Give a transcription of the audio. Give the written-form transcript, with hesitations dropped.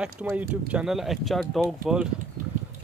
Back to my YouTube channel HR Dog World.